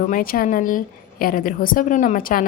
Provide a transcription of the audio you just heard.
My channel. ಯಾರಾದರೂ ಹೊಸಬರು ನಮ್ಮ ಚಾನಲ್.